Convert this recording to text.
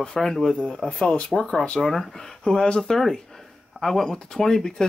A friend with a fellow Sportcross owner who has a 30. I went with the 20 because